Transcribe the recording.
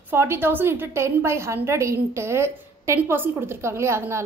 40,000 into 10 by 100 into 10% கொடுத்துருக்காங்களே, அதனால.